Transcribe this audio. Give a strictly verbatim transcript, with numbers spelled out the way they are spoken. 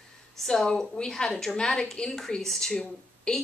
So we had a dramatic increase to eight.